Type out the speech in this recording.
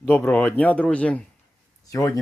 Доброго дня, друзі! Сьогодні